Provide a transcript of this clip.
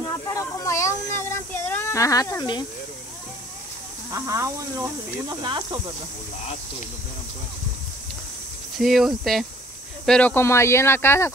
No, pero como allá es una gran piedrona. Ajá, también. Ajá, unos lazos, ¿verdad? Un lazo, los hubieran puesto. Sí, usted. Pero como allí en la casa,